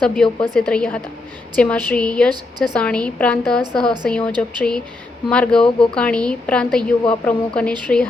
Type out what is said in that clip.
સભ્યો ઉપસ્થિત રહ્યા હતા. જેમાં શ્રી યશ જસાણી, પ્રાંત સહ સંયોજક, શ્રી માર્ગવ ગોકાણી, પ્રાંત યુવા પ્રમુખ અને શ્રી.